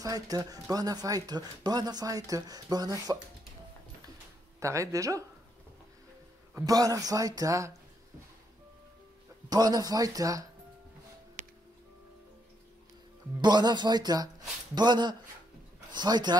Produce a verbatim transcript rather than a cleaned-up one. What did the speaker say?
Fête, bonne fête, bonne fête, bonne fête. T'arrêtes déjà? Bonne fête! Bonne fête! Bonne fête! Bonne fête!